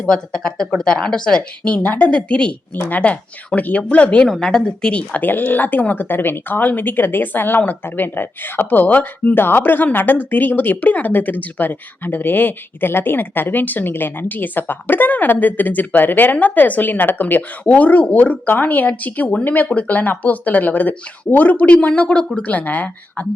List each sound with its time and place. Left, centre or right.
0.0 s speech: centre
2.7 s speech: left
3.0 s speech: centre